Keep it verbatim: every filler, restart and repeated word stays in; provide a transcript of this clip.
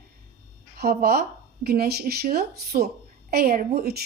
Hava, güneş ışığı, su. Eğer bu üç